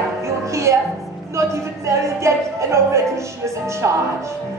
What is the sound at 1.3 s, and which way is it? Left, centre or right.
Speech, right.